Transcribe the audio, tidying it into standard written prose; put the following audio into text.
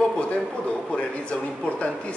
Poco tempo dopo realizza un importantissimo